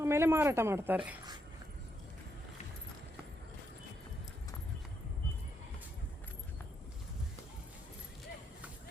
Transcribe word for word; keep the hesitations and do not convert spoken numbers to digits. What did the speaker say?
ಆಮೇಲೆ ಮಾರಾಟ ಮಾಡ್ತಾರೆ.